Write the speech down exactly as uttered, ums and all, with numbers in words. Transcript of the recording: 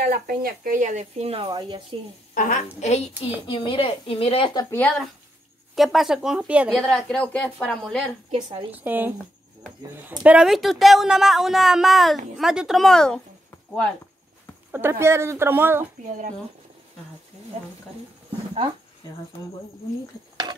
La peña aquella de fino y así. Ajá, ey, y, y mire, y mire esta piedra. ¿Qué pasa con esa piedra? Piedra creo que es para moler. Quesadilla. Sí. Pero ¿ha visto usted una más, una más, más de otro modo? ¿Cuál? Otra piedra de otro modo. Piedra. No. Ajá, sí, ¿Ah? Esas son bonitas.